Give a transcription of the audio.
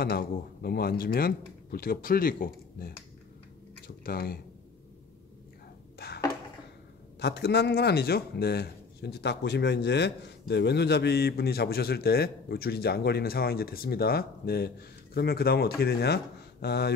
나고 너무 안 주면 볼트가 풀리고, 네, 적당히 다 끝나는 건 아니죠. 네, 현재 딱 보시면 이제, 네, 왼손잡이 분이 잡으셨을 때 줄이 이제 안 걸리는 상황이 이제 됐습니다. 네, 그러면 그 다음은 어떻게 되냐?